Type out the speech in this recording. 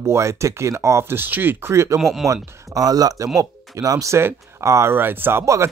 Boy taking off the street, create them up, man, and lock them up. You know what I'm saying? Alright, so a bag of